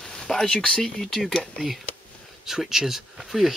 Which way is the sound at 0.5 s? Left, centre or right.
Left.